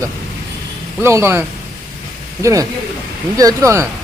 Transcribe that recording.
உள்ளே கொண்டு வாங்க. இங்கே இங்கே வச்சுட்டு வாங்க.